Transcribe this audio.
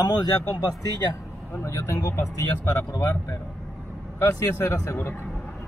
Vamos ya con pastilla. Bueno, yo tengo pastillas para probar, pero casi eso era seguro que.